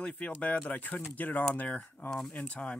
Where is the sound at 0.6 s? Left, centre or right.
Left.